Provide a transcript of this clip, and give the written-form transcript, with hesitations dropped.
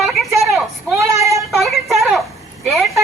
తొలగించారు, స్కూల్ ఆయాలు తొలగించారు. ఏంట?